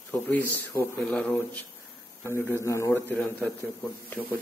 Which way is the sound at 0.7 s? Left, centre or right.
Left.